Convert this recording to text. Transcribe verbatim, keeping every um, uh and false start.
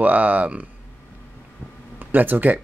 Um, that's okay.